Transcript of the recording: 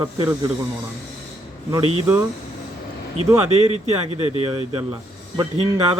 ಸತ್ತಿರೋ ಗಿಡಗಳು ನೋಡೋಣ. ನೋಡಿ, ಇದು ಅದೇ ರೀತಿ ಆಗಿದೆ ಇದೆಲ್ಲ. ಬಟ್ ಹಿಂಗಾದ.